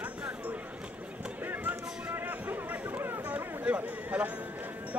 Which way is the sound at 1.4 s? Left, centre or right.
Right.